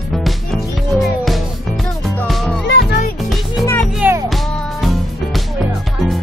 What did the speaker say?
우와, 진짜 높다. 누나, 저기 귀신의 집. 보여.